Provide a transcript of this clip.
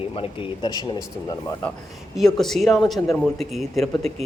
మనకి దర్శనమిస్తుంది అనమాట. ఈ యొక్క శ్రీరామచంద్రమూర్తికి తిరుపతికి.